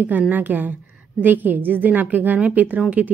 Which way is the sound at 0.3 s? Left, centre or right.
Right.